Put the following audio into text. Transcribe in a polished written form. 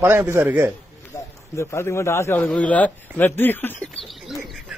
படம் எப்படி சார் இருக்கு? இந்த படத்துக்கு மட்டும் ஆஸ்கார் கொடுக்கல. நான்.